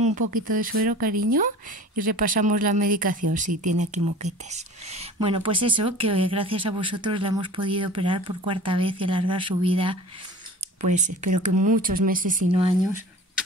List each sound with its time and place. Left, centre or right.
0.3 s speech: right
2.4 s speech: right